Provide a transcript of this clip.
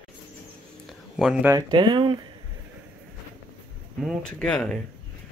One bag down, more to go.